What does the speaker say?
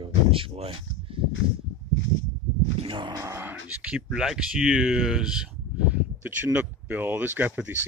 Eventually. Just keep likes years. The Chinook bill. This guy put these.